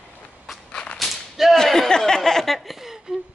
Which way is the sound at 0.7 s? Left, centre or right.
Left.